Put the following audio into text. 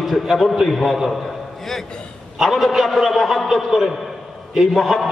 এমনটাই হওয়া দরকার। আমাদেরকে আপনারা মহাব্বত করেন, এই মহাব্বত।